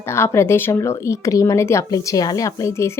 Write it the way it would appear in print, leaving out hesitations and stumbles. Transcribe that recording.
ఆ ప్రదేశంలో ఈ క్రీమ్ అనేది అప్లై చేయాలి. అప్లై చేసి.